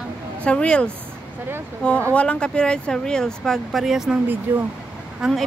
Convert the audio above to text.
Sa Reels. Sa Reels. O, walang copyright sa Reels pag parehas ng video. Ang